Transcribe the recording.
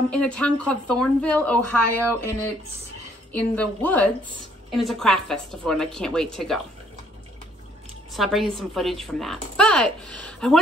In a town called Thornville, Ohio, and it's in the woods, and it's a craft festival, and I can't wait to go. So I'll bring you some footage from that. But I